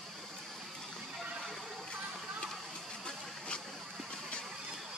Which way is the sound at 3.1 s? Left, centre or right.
Left.